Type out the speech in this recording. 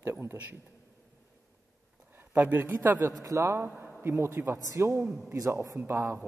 Der Unterschied. Bei Birgitta wird klar, die Motivation dieser Offenbarung.